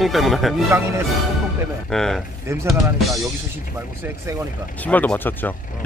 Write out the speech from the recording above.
때문에. 공장인에서 소똥 때문에. 네. 냄새가 나니까 여기서 신지 말고 새 거니까. 신발도 맞췄죠.